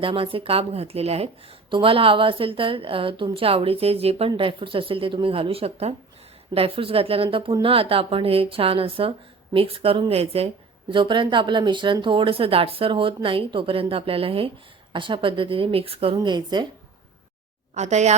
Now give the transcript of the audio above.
बदामाचे काप घातलेले आहेत. तुम्हाला हवा असेल तर तुमच्या आवडीचे जे पण ड्रायफ्रुट्स असेल ते तुम्ही घालू शकता. ड्रायफ्रुट्स घातल्यानंतर पुन्हा आता आपण हे छान असं मिक्स करून घ्यायचं आहे. जोपर्यंत आपलं मिश्रण थोडंसं दाटसर होत नाही तोपर्यंत आपल्याला हे अशा पद्धतीने मिक्स करून घ्यायचं आहे. आता या